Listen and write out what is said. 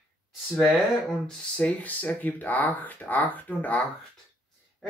2 und 6 ergibt 8, 8 und 8.